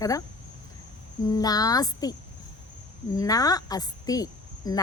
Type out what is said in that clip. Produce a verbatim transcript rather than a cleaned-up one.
కదా. నాస్తి, నా అస్తి.